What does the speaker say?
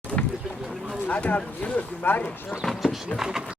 Hadi abi yürü bari.